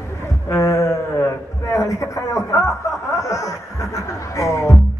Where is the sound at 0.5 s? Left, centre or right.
Left.